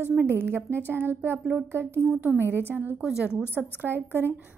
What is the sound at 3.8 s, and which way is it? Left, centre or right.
Speech, right.